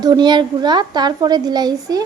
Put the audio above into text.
ধনিয়ার গুঁড়া, তারপরে দিলাইছি।